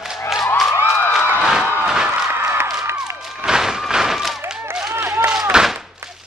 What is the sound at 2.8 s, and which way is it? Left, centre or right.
Music, right.